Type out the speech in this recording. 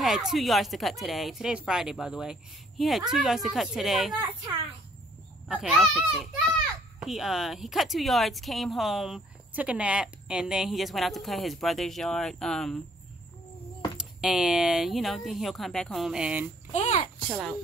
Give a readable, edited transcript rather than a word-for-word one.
Had 2 yards to cut today. Today's Friday, by the way. He had 2 yards to cut today. Okay, I'll fix it. He cut 2 yards, came home, took a nap, and then he just went out to cut his brother's yard. And you know, then he'll come back home and chill out.